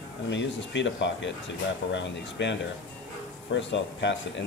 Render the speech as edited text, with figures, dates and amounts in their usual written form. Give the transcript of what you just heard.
I'm going to use this pita pocket to wrap around the expander. First I'll pass it in.